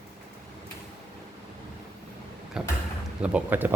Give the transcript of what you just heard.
ครับ ระบบก็จะ